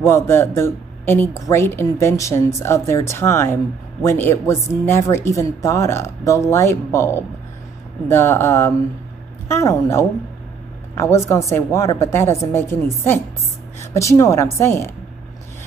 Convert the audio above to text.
Well, any great inventions of their time when it was never even thought of. The light bulb, I don't know. I was going to say water, but that doesn't make any sense. But you know what I'm saying.